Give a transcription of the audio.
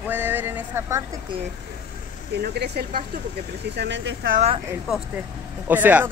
Puede ver en esa parte que no crece el pasto porque precisamente estaba el poste. O sea,